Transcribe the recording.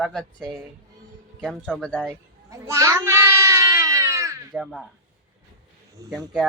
સ્વાગત છે. કેમ છો બધાય? મજામાં. કેમ કે.